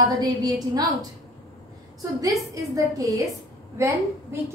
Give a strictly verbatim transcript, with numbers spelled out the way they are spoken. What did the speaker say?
Rather deviating out. So this is the case when we